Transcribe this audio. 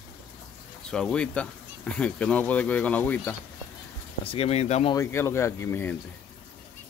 Su agüita, que no me puede cuidar con la agüita. Así que, mi gente, vamos a ver qué es lo que hay aquí, mi gente.